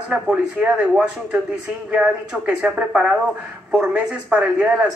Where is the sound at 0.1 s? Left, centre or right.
Centre.